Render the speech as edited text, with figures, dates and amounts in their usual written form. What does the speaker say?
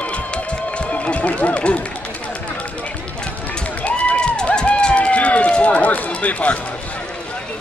To the Four Horses of the Apocalypse.